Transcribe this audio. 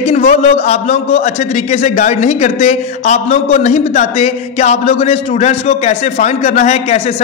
लेकिन वो लोग आप लोगों को अच्छे तरीके से गाइड नहीं करते, आप लोगों को नहीं बताते कि आप लोगों ने स्टूडेंट्स को कैसे फाइंड करना है, कैसे।